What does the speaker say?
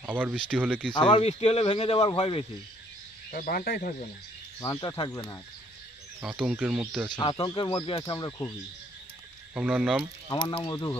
আবার বৃষ্টি হলে কি আবার বৃষ্টি হলে ভেঙে যাওয়ার ভয় বেশি। বানটাই থাকবে না। বানটা থাকবে না। আতঙ্কের মধ্যে আছে। আতঙ্কের মধ্যে আছে আমরা খুবই। আপনার নাম? আমার নাম মধু।